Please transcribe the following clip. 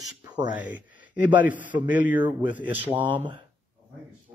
Pray. Anybody familiar with Islam?